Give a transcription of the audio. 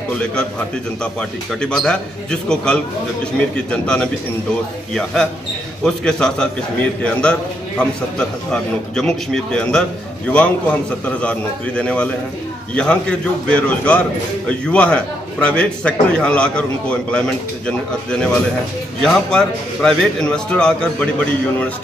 को लेकर भारतीय जनता पार्टी कटिबद्ध है, जिसको कल कश्मीर की जनता ने भी इंडोर्स किया है। उसके साथ साथ कश्मीर के अंदर हम 70,000 नौकरी, जम्मू कश्मीर के अंदर युवाओं को हम 70,000 नौकरी देने वाले हैं। यहाँ के जो बेरोजगार युवा हैं, प्राइवेट सेक्टर यहाँ लाकर उनको एम्प्लॉयमेंट देने वाले हैं। यहाँ पर प्राइवेट इन्वेस्टर आकर बड़ी बड़ी यूनिवर्सिटी।